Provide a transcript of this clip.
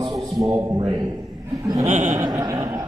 Small brain.